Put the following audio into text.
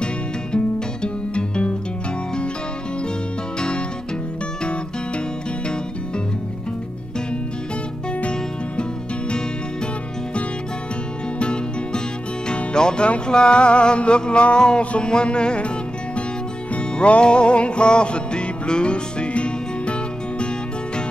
Don't them clouds look lonesome when they roll across the deep blue sea?